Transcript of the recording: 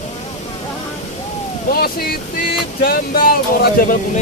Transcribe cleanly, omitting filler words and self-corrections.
Positif jambal, ora jambal kuning.